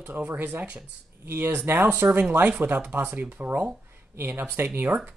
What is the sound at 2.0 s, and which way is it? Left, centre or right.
Speech, right.